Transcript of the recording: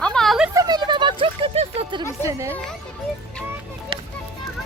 Ama alırsam elime bak, çok kötü ıslatırım seni.